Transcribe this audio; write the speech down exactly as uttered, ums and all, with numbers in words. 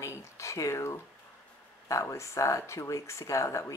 twenty-two. That was uh, two weeks ago that we